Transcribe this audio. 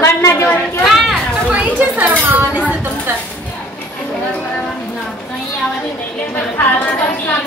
તો કોઈ છે શરમ આવવાની છે તમ તાર.